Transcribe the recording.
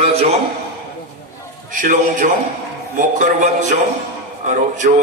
Zone, Shillong Zone, Mawkyrwat Zone, aro